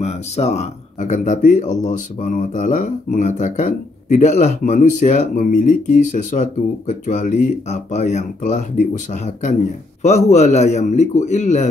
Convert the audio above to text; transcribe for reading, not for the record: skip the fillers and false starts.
Sa'a. Akan tapi Allah Subhanahu wa taala mengatakan, tidaklah manusia memiliki sesuatu kecuali apa yang telah diusahakannya. Fahuwa la yamliku illa.